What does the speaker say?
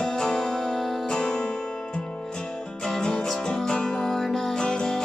And it's one more night.